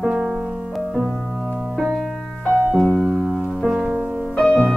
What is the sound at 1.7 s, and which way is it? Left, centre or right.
Music, centre.